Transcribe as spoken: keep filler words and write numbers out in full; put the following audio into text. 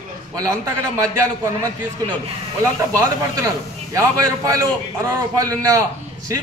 వాళ్ళంతా కూడా మధ్యాహ్నం కొంతమంది తీసుకునేవాళ్ళు, వాళ్ళంతా బాధపడుతున్నారు. యాభై రూపాయలు అరవై రూపాయలు ఉన్న.